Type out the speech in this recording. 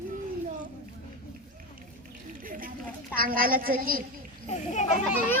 सांगायला चली.